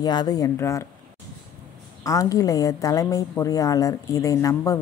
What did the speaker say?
முடியாது என்றார். ஆங்கிலேய தலைமைப் பொறியாளர் இதை நம்ப.